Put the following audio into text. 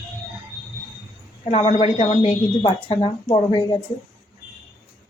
কারণ আমার বাড়িতে আমার মেয়ে কিন্তু বাচ্চা না, বড় হয়ে গেছে।